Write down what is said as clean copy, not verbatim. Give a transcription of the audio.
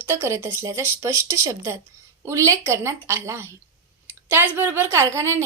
करत असल्याचा स्पष्ट शब्दात उल्लेख करण्यात आला आहे. त्याचबरोबर कारखान्याने.